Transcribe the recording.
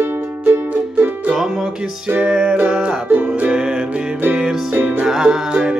Como quisiera poder vivir sin aire.